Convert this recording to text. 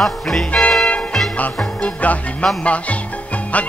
מפליא, אך עובדה היא ממש.